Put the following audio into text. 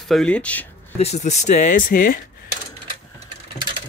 Foliage. This is the stairs here.